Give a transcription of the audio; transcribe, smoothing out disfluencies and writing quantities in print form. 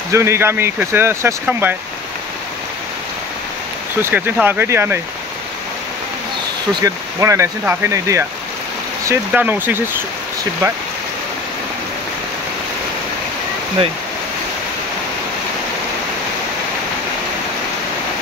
जोंनि गामिखौसो सेस खालामबाय। सुइस गेटजों थाङाखै दैया, नै सुइस गेट बनायनायसिम थाङाखै, नै दैया सिदा न'सिमसो सिबबाय नै।